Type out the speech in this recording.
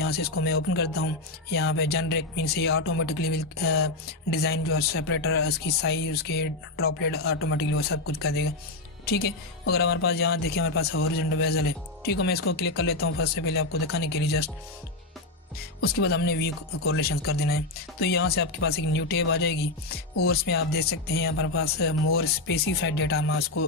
यहाँ से इसको मैं ओपन करता हूँ। यहाँ पे जनरेट मीन्स ये automatically will design जो है सेपरेटर, उसकी साइज, उसके ड्रॉपलेट ऑटोमेटिकली वो सब कुछ कर देगा, ठीक है। अगर हमारे पास यहाँ देखिए हमारे पास हॉरिजॉन्टल बेजल है, ठीक है। मैं इसको क्लिक कर लेता हूँ फर्स्ट से पहले आपको दिखाने के लिए जस्ट। उसके बाद हमने व्यू कोरिलेशन कर देना है। तो यहाँ से आपके पास एक न्यू टैब आ जाएगी और इसमें आप देख सकते हैं हमारे पास मोर स्पेसिफाइड डेटा हम उसको।